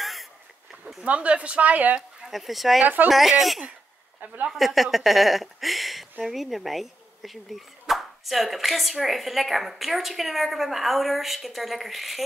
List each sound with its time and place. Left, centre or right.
0.0 s a sound: centre
1.0 s a woman's voice: right
2.3 s speech: centre
2.8 s speech: right
3.1 s speech: centre